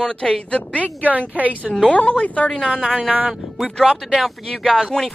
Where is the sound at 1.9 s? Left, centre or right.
Left.